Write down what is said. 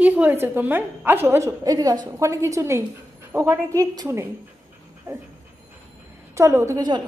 কি হয়েছে তোমার? আসো আসো, এদিকে আসো। ওখানে কিছু নেই, ওখানে কিচ্ছু নেই, চলো ওদিকে চলো।